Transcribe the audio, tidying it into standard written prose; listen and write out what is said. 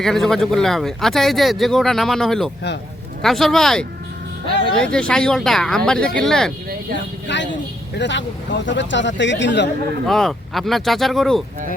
এখানে যোগাযোগ করলে হবে। আচ্ছা, এই যে যে গরুটা নামানো হলো, হ্যাঁ। কাউসার ভাই, এই যে শাহিওয়ালটা আমবাড়িতে কিনলেন? এটা কাউসারের চাচার থেকে কিনলাম। ও, আপনার চাচার গরু।